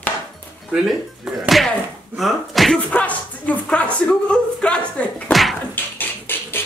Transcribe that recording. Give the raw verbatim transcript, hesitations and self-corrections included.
Really? Yeah. Yeah. Huh? You've crushed, you've crushed, you've crushed the can.